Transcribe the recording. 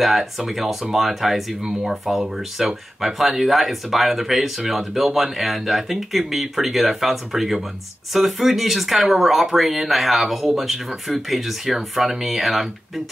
That so we can also monetize even more followers. So my plan to do that is to buy another page so we don't have to build one, and I think it can be pretty good. I found some pretty good ones. So the food niche is kind of where we're operating in. I have a whole bunch of different food pages here in front of me, and I've been